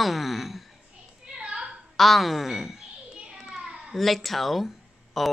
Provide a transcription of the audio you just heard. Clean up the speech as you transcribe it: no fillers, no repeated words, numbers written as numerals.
On, little.